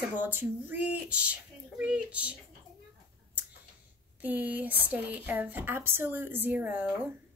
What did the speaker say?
To reach the state of absolute zero.